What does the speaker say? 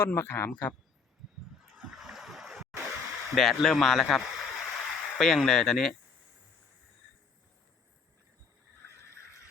ต้นมะขามครับ แดดเริ่มมาแล้วครับ เปรี้ยงเลยตอนนี้